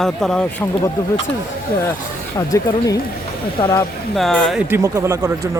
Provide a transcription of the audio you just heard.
তারা সংঘবদ্ধ হয়েছে, যে কারণেই তারা এটি মোকাবেলা করার জন্য।